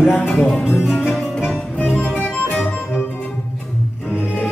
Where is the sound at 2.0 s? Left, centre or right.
Left.